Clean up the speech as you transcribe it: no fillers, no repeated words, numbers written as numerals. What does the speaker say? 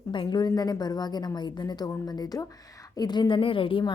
ಬೆಂಗಳೂರಿಂದನೇ ಬರುವಾಗೆ ನಮ್ಮ ಇದನ್ನೇ ತೊಗೊಂಡು ಬಂದಿದ್ದರು. ಇದರಿಂದನೇ ರೆಡಿ.